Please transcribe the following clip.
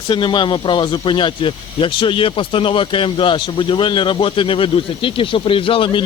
Це не маємо права зупиняти, якщо є постанова КМДА, що будівельні роботи не ведуться. Тільки що приїжджала міліція.